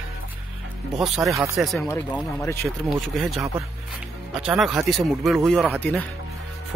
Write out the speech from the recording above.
बहुत सारे हादसे ऐसे हमारे गांव में, हमारे क्षेत्र में हो चुके हैं जहां पर अचानक हाथी से मुठभेड़ हुई और हाथी ने।